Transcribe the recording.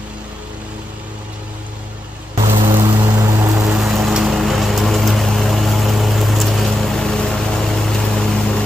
(no speech)